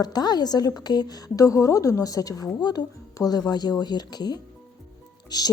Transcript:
Гортає залюбки, до городу носить воду, поливає огірки. Ще